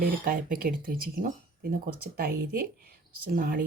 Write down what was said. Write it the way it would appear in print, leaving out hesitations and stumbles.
ഒരു കയപ്പയ്ക്ക എടുത്ത് വെച്ചിരിക്കുന്നു. പിന്നെ കുറച്ച് തൈര്, കുറച്ച്.